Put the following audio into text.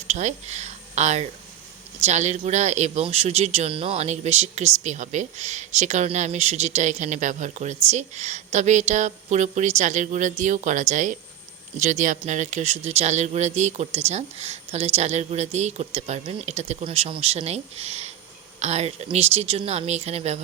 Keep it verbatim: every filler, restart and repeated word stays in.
হয় আর চালের গুঁড়া এবং সুজির জন্য অনেক বেশি ক্রিস্পি হবে, সে কারণে আমি সুজিটা এখানে ব্যবহার করেছি। তবে এটা পুরোপুরি চালের গুঁড়া দিয়েও করা যায়। যদি আপনারা কেউ শুধু চালের গুঁড়া দিয়েই করতে চান তাহলে চালের গুঁড়া দিয়েই করতে পারবেন, এটাতে কোনো সমস্যা নেই। আর মিষ্টির জন্য আমি এখানে ব্যবহার